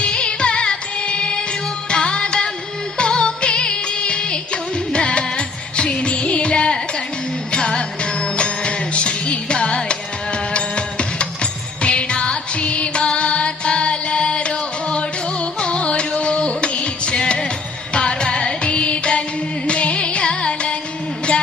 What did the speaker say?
ശിവപേരും പാദം പോക്കിരിക്കുന്ന ശ്രീനീലകണ്ഠ നമ ശിവായ. ഗണാക്ഷിമാർ പലരോടുമൊരുമിച്ച് പാർവതി തന്നെ.